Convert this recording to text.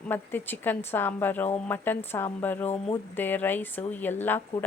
ಮತ್ತು chicken sambar, mutton sambar, ಮುದ್ದೆ, rice ಎಲ್ಲ ಕೂಡ.